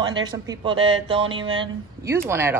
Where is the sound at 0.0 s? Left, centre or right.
Centre.